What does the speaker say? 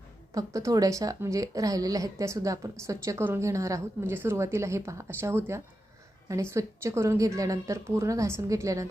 फक्त थोड्याशा म्हणजे राहिलेल्या आहेत, त्यासुद्धा आपण स्वच्छ करून घेणार आहोत. म्हणजे सुरुवातीला हे पहा अशा होत्या आणि स्वच्छ करून घेतल्यानंतर, पूर्ण घासून घेतल्यानंतर.